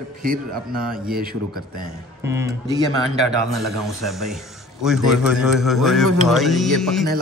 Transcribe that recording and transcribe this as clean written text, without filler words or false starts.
फिर अपना ये शुरू करते हैं। जी ये मैं अंडा डालने लगा हूँ साहब भाई। ओए होए होए होए होए भाई, ये पकने।